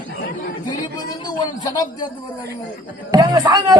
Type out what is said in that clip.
திருப்பதிலிருந்து ஒரு செட்டப் சேர்த்து வருவாங்க. எங்க சாமியார்.